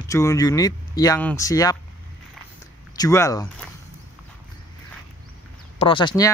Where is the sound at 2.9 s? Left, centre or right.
Centre.